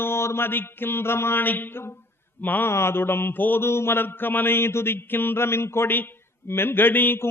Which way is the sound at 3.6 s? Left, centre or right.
Left.